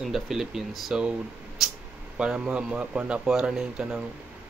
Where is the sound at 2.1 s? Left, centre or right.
Centre.